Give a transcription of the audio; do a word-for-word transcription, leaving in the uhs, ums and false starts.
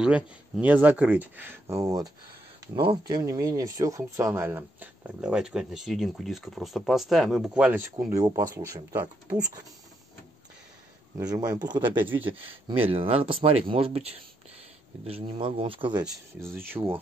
Уже не закрыть. Вот. Но, тем не менее, все функционально. Так, давайте куда-нибудь на серединку диска просто поставим и буквально секунду его послушаем. Так, пуск. Нажимаем пуск. Вот опять, видите, медленно. Надо посмотреть, может быть, я даже не могу вам сказать, из-за чего.